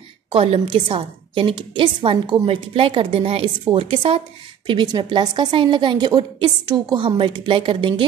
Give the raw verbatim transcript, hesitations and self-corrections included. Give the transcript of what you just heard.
Column के साथ, यानी कि इस वन को मल्टीप्लाई कर देना है इस फोर के साथ, फिर बीच में प्लस का साइन लगाएंगे और इस टू को हम मल्टीप्लाई कर देंगे।